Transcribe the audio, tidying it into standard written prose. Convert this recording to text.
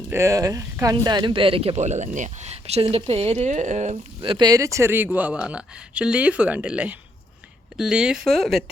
കണ്ടാലും പേരയ്ക്ക പോലെ തന്നെയാണ്. പക്ഷെ ഇതിന്റെ പേര് ചെറി ഗുവാവാണ്. പക്ഷെ ലീഫ് കണ്ടില്ലേ, ലീഫ്.